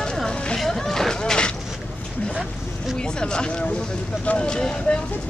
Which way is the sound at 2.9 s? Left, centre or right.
Centre.